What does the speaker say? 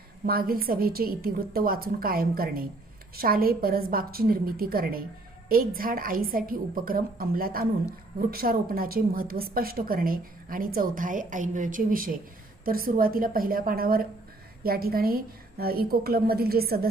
मागील सभेचे इतिवृत्त वाचून कायम करणे, शालेय परसबागची निर्मिती करणे, एक झाड आईसाठी उपक्रम अंमलात आणून वृक्षारोपणाचे महत्त्व स्पष्ट करणे आणि चौथा आहे ऐनवेळचे विषय. तर सुरुवातीला पहिल्या पानावर या ठिकाणी इको क्लबमधील जे सदस्य